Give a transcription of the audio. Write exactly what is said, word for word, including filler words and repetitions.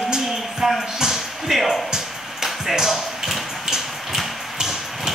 に、さん、よん、腕をせーの。